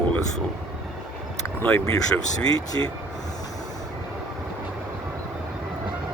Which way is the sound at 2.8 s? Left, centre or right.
Left.